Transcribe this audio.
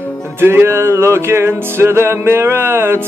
Do you look into the mirror?